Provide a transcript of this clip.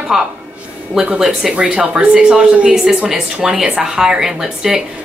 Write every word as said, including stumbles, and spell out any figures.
Pop liquid lipstick retail for six dollars a piece. This one is twenty dollars. It's a higher end lipstick.